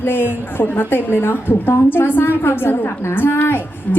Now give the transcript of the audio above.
เพลงขนมาเต็มเลยเนาะ ถูกต้องไม่ใช่ มาสร้างความสนุก กลับนะ ใช่